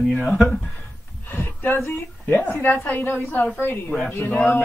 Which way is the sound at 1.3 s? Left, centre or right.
Left.